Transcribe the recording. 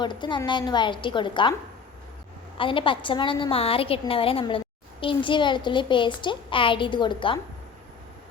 കൊടുത്ത് നന്നായി ഒന്ന് വഴറ്റി കൊടുക്കാം. അതിന്റെ പച്ചമണം ഒന്ന് മാറി കിട്ടുന്നവരെ നമ്മൾ ഇഞ്ചി വെളുത്തുള്ളി പേസ്റ്റ് ആഡ് ചെയ്ത് കൊടുക്കാം.